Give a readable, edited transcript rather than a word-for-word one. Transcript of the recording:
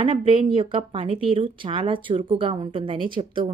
మన బ్రెయిన్ యొక్క పనితీరు చాలా చురుకుగా ఉంటుందని చెప్తూ.